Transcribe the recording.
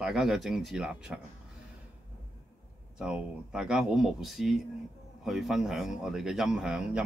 大家嘅政治立場，就大家好無私去分享我哋嘅音響音。